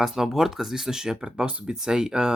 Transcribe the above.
Класна обгортка, звісно, що я придбав собі цей.